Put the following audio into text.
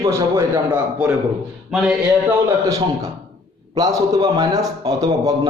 বসাবো এটা আমরা পরে বলবো। মানে এটা হলো একটা সংখ্যা, প্লাস অথবা মাইনাস অথবা ভগ্নাংশ।